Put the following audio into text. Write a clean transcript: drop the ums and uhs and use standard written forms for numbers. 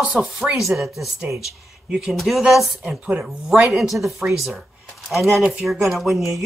Also freeze it at this stage. You can do this and put it right into the freezer. And then if you're gonna, when you